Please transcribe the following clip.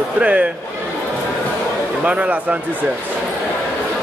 3. Emmanuel Asante serves.